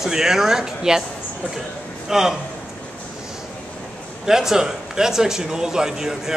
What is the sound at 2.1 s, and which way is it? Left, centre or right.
Speech, centre.